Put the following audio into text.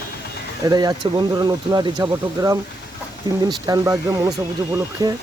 এটা যাচ্ছে বন্ধুরা নতুনহাট ইছা বটগ্রাম, 3 দিন স্ট্যান্ড বাজবে মনসা পুজো উপলক্ষে।